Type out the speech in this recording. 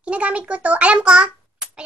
Ginagamit ko to. Alam ko,